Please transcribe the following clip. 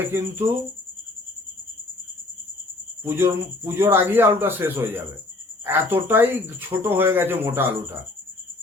কিন্তু পুজোর আগেই আলুটা শেষ হয়ে যাবে, এতটাই ছোট হয়ে গেছে মোটা আলুটা।